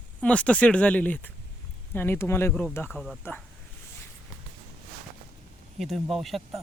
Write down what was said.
मस्त सेट झालेले आहेत. आणि तुम्हाला एक रोप दाखवतो आता, हे तुम्ही पाहू शकता.